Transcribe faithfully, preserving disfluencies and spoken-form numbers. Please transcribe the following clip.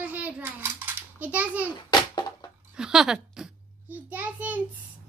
Hair dryer. It doesn't. What? He doesn't.